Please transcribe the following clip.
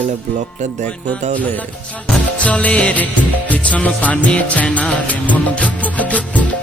ব্লগটা দেখো তাহলে। চলে রে, পিছন পানে চায় না রে মন ধুপুক ধুপুক।